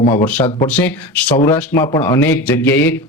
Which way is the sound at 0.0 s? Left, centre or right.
Centre.